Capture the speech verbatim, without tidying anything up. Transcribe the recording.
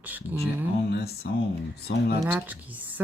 Gdzie one są? Są laczki. Laczki.